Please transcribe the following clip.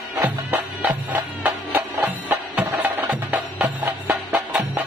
(no speech)